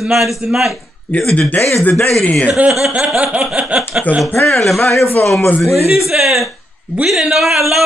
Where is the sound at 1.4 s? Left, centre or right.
Left.